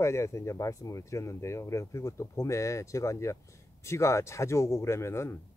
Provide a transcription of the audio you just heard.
에 대해서 이제 말씀을 드렸는데요. 그래서 그리고 또 봄에 제가 이제 비가 자주 오고 그러면은.